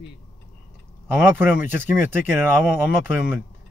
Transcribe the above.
I'm not putting him. Just give me a ticket, and I won't. I'm not putting him in.